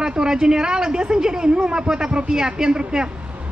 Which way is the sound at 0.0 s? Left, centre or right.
Centre.